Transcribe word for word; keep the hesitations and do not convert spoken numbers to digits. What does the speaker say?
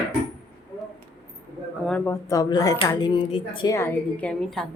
আমার বর তবলায় তালিম দিচ্ছে, আর এদিকে আমি ঠাকুর।